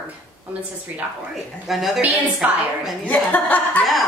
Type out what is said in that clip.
Womenshistory.org. Another Be inspired. Woman, yeah. Yeah.